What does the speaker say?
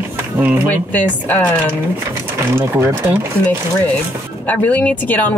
With this McRib thing? McRib. I really need to get on.